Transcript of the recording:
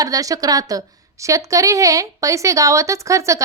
पारदर्शक राहतं. शेतकरी हे पैसे गावातच खर्च.